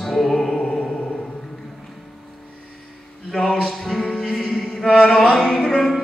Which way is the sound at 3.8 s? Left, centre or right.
Centre.